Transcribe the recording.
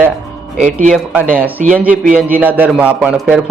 ATF અને CNG પીએનજીના દરમાં પણ ફેરફાર.